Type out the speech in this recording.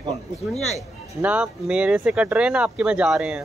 उसमें नहीं आए ना, मेरे से कट रहे हैं ना आपके में जा रहे हैं।